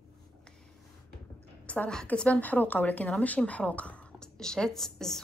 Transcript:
بصراحة كتبان محروقة ولكن راه ماشي محروقة، جات.